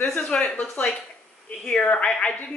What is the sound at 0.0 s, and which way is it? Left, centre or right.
Speech, left.